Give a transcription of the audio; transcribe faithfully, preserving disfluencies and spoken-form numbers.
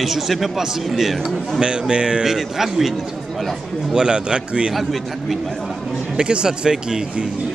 Et je ne sais même pas s'il est. Mais, mais, Mais il est drag queen, voilà. Voilà, drag queen. Drag queen, drag queen, ouais, voilà. Mais qu'est-ce que ça te fait qui, qui,